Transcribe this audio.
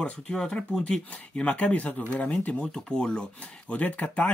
Ora sul tiro da tre punti il Maccabi è stato veramente molto pollo. Oded Kattash